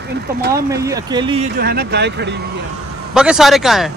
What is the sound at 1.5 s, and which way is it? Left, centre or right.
Speech, right.